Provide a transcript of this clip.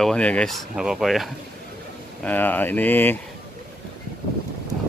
Bawahnya guys, nggak apa-apa ya. Nah, ini.